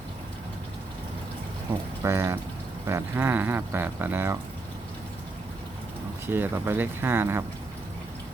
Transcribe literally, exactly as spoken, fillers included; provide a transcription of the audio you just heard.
หกแปดแปดห้าห้าแปดไปแล้ว โอเค ต่อไปเลขห้านะครับ